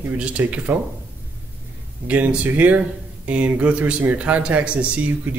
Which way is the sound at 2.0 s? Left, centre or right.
Centre.